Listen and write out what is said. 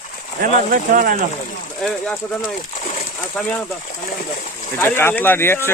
কাতলা রিয়াকশন।